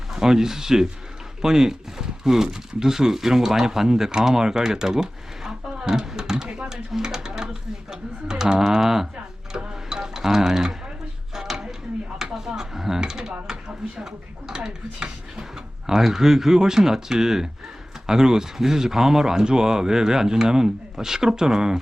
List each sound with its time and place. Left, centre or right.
0.1 s speech: centre
9.5 s sewing machine: right
11.3 s a sound: centre
13.0 s speech: right
14.9 s speech: right
15.9 s speech: centre